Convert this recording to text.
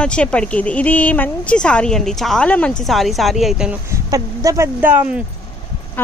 వచ్చేప్పటికి ఇది మంచి సారీ అండి, చాలా మంచి సారీ అయితేను పెద్ద పెద్ద.